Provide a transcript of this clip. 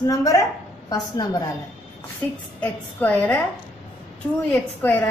நம்பரை first நம்பரால், 6x ஸ்கொயரை 2x ஸ்கொயரால்.